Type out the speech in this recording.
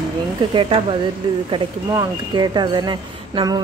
எங்கே கேட்டால் பதில் கிடைக்குமோ அங்கே கேட்டால் தானே நம்ம.